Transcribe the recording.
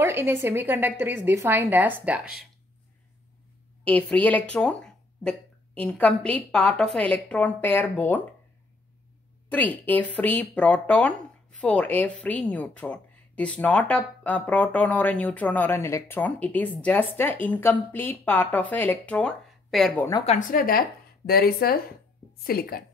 In a semiconductor is defined as dash. A free electron, the incomplete part of an electron pair bond. 3. A free proton. 4. A free neutron. It is not a proton or a neutron or an electron. It is just an incomplete part of an electron pair bond. Now consider that there is a silicon.